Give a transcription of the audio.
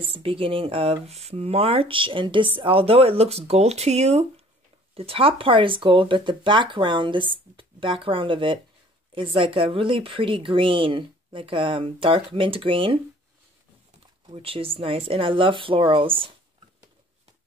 Beginning of March, and this, although it looks gold to you, the top part is gold, but the background, this background of it is like a really pretty green, like a dark mint green, which is nice. And I love florals.